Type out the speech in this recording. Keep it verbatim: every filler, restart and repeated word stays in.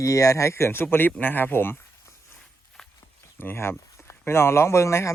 เยียท้ายเขื่อนซุปเปอร์ลิฟนะครับผม นี่ครับพี่น้องลองเบิ้งนะครับ